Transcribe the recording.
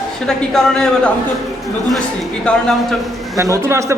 সেটা কী কারণে? এবার আমি তো নতুন এসেছি, কী কারণে আমি না, নতুন আসতে।